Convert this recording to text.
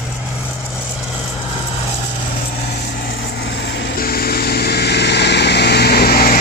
(no speech)